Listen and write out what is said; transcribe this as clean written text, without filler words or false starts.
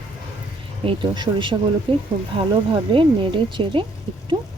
এই তো সরিষাগুলোকে খুব ভালোভাবে নেড়ে চেড়ে একটু।